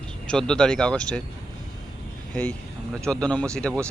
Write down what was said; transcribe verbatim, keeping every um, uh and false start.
চোদ্দো তারিখ আগস্টের। এই আমরা চোদ্দো নম্বর সিটে বসে।